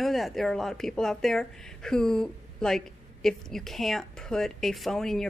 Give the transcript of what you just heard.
That there are a lot of people out there who, like, if you can't put a phone in your